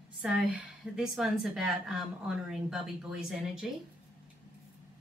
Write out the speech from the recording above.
So this one's about honouring Bubby Boy's energy.